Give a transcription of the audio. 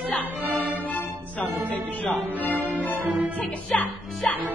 Shot. It's time to take a shot. Take a shot, shot.